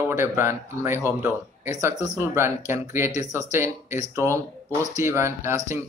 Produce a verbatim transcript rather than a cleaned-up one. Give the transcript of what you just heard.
About a brand in my hometown. A successful brand can create a sustain a strong, positive and lasting.